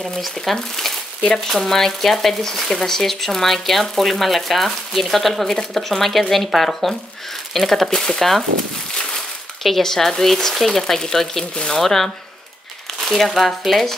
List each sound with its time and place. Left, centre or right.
0.0 s speech: centre
9.6 s speech: centre
11.8 s speech: centre
13.2 s speech: centre